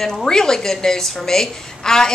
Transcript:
Really good news for me. I